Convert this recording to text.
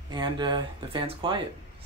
And the fan's quiet.